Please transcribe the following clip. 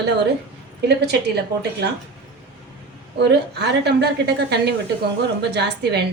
ஒரு இலுப்பு சட்டியில் போட்டுக்கலாம். ஒரு அரை டம்ளர் கிட்டக்க தண்ணி விட்டுக்கோங்க, ரொம்ப ஜாஸ்தி வேண்டாம்.